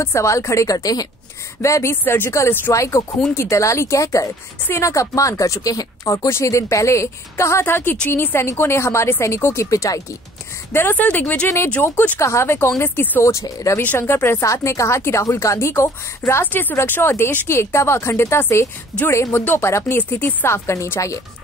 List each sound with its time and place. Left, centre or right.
0.0 s a woman's voice: left
1.6 s speech: left
2.7 s a woman's voice: left
6.2 s speech: left
8.5 s speech: left
10.7 s speech: left
11.0 s speech: left
12.2 s speech: left
13.2 s a woman's voice: left
13.9 s speech: left
14.4 s a woman's voice: left
16.4 s speech: left
20.0 s speech: left